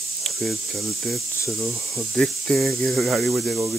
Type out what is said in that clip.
फिर चलते चलो और देखते हैं कि अगर गाड़ी में जगह होगी।